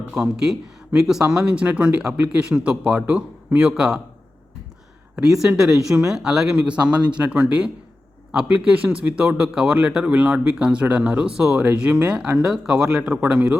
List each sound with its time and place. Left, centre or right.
0.1 s speech: centre
5.1 s speech: centre